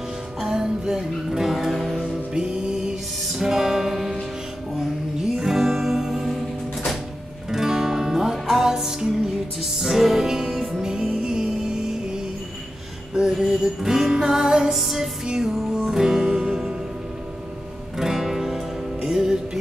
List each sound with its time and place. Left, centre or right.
0.5 s music: centre
2.3 s music: centre
5.4 s music: centre
7.5 s music: centre
14.8 s music: centre
15.2 s music: centre
17.9 s music: centre